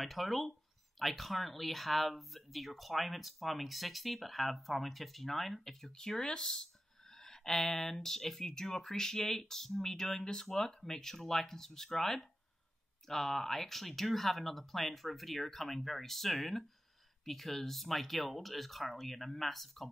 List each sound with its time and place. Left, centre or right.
0.0 s speech: centre
5.9 s speech: centre